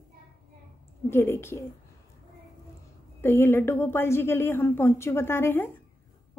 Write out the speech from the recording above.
ये देखिए, तो ये लड्डू गोपाल जी के लिए हम पोंचू बता रहे हैं।